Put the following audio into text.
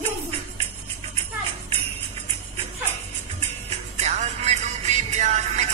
प्यार में डूबी प्यार में।